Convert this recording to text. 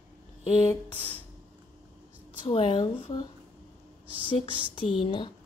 8, 12, 16.